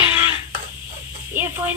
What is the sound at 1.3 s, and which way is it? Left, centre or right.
Speech, centre.